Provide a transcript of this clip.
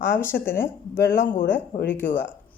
ആവശ്യത്തിന് വെള്ളം കൂടെ ഒഴിക്കുക.